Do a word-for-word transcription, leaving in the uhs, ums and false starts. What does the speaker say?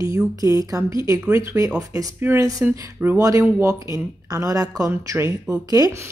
The U K can be a great way of experiencing rewarding work in another country, okay?